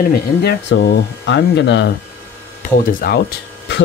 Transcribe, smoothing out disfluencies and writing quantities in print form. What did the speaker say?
Filament in there. So I'm gonna pull this out.